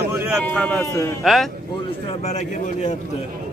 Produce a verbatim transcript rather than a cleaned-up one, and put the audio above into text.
Bo'lyapti hammasi. Ha? Qo'l ustida baraka bo'lyapti.